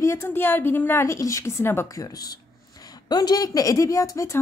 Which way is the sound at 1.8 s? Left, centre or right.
Left.